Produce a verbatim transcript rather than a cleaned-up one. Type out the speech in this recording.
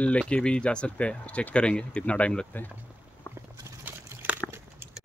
लेके भी जा सकते हैं, चेक करेंगे कितना टाइम लगता है।